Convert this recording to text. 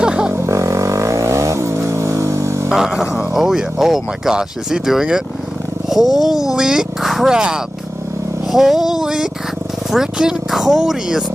Oh yeah, oh my gosh, is he doing it? Holy crap. Holy freaking Cody is